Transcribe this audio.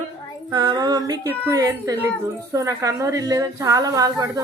మా మమ్మీకి ఎక్కువ ఏం తెలీదు. సో నాకు అన్నోరు లేదని చాలా బాధపడుతూ.